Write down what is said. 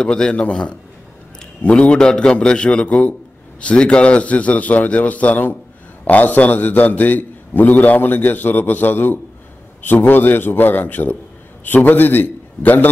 పదే నమః. mulugu.com ప్రేక్షకులకు శ్రీకాళహస్తీశ్వర స్వామి దేవస్థానం ఆస్థాన సిద్ధాంతి ములుగు రామలింగేశ్వర ప్రసాదు శుభోదయ శుభాకాంక్షలు. శుభతిథి గంటల.